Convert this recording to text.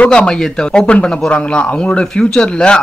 யோகா மையத்தை ஓபன் பண்ண போறாங்களாம். அவங்களோட ஃபியூச்சர்ல.